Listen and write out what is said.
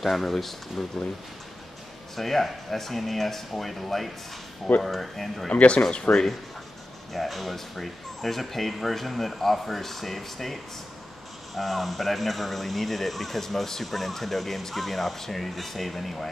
Down really smoothly. So yeah, SNESoid Lite for Android. I'm guessing it was free. Yeah, it was free. There's a paid version that offers save states, but I've never really needed it because most Super Nintendo games give you an opportunity to save anyway.